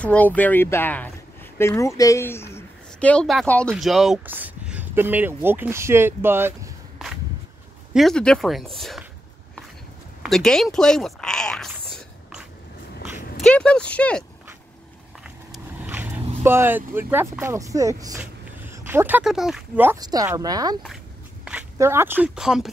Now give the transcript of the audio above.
Role very bad. They scaled back all the jokes. They made it woke and shit, but here's the difference. The gameplay was ass. The gameplay was shit. But with Grand Theft Auto 6, we're talking about Rockstar, man. They're actually competent.